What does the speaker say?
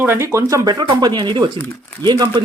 చూడండి, కొంచెం better company అనేది వచ్చింది. ఏం కంపెనీ?